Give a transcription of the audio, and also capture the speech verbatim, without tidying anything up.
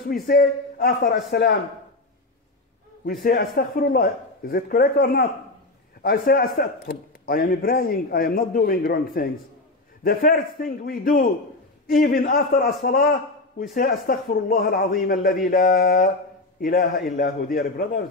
We say after As-Salam? We say Astaghfirullah. Is it correct or not? I say Astaghfirullah. I am praying, I am not doing wrong things. The first thing we do, even after As-Salah, we say Astaghfirullah al-Azim alladhi la ilaha illa hu. Dear brothers.